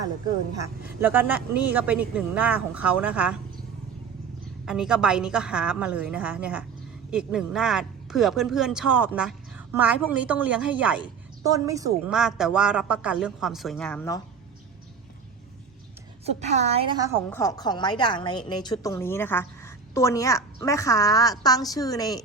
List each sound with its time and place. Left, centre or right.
0.6 s speech: centre
4.6 s speech: centre
16.2 s a woman's voice: centre
17.2 s a woman's voice: centre